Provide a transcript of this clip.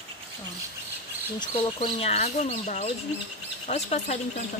Ó, a gente colocou em água num balde. Olha os passarinhos cantando.